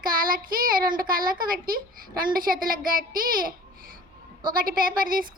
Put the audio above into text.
కాళ్ళకి, రెండు కాళ్ళకు కట్టి, రెండు చేతులకు కట్టి, ఒకటి పేపర్ తీసుకు.